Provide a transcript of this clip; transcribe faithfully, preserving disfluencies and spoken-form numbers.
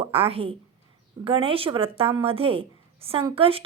आहे. गणेश व्रतामध्ये संकष्ट.